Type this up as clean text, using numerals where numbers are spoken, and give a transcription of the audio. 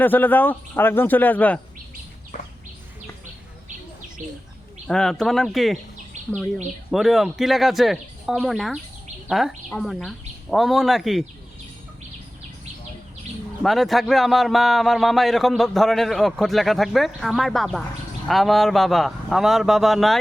চলে যাও, আরেকজন চলে আসবা। হ্যাঁ, তোমার নাম কি? মরিয়ম। মরিয়ম, কি লেখা আছে? অমনা। হ্যাঁ, অমনা। অমনা কি মানে থাকবে আমার মা, আমার মামা, এরকম ধরনের অক্ষর লেখা থাকবে। আমার বাবা। আমার বাবা, আমার বাবা নাই।